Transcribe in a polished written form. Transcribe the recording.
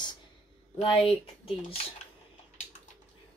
Like these.